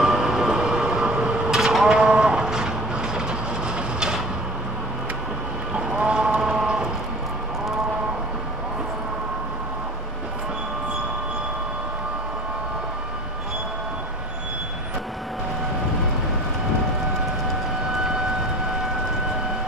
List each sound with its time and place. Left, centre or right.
0.0 s vehicle: centre
5.8 s clip-clop: centre